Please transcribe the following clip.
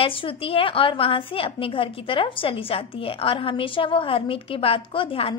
छूती है और वहां से अपने घर की तरफ चली जाती है और हमेशा वो हर्मिट के बात को ध्यान।